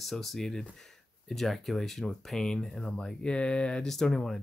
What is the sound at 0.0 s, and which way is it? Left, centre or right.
Speech, centre.